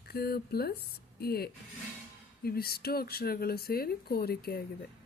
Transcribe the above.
ಕ plus A, ಇವಿಷ್ಟು ಅಕ್ಷರಗಳು ಸೇರಿ ಕೋರಿಕೆಯಾಗಿದೆ.